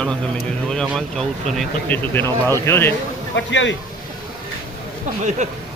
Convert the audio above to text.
તમે જોઈ શકો છો, આ માલ 1431 રૂપિયાનો ભાવ થયો છે. 28.